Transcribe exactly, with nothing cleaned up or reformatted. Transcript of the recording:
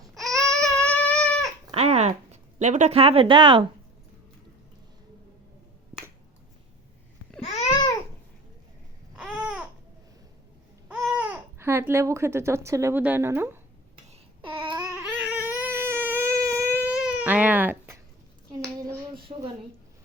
আয়াত, লেবুটা খাবে দাও। হাত লেবু খেতে চাচ্ছে, লেবু দেয় না না আয়াত। লেবুর সুগা নেই।